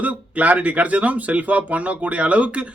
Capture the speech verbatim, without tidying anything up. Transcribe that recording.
Clarity கிடைச்சதும் செல்ஃபாக பண்ணக்கூடிய அளவுக்கு.